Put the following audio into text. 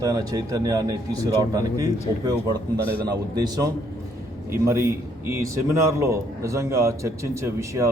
చైతన్యాన్ని తీసుకురావడానికి ఉపయోగపడుతుంది అనేది నా ఉద్దేశం. మరి ఈ సెమినార్లో నిజంగా చర్చించే విషయాలు.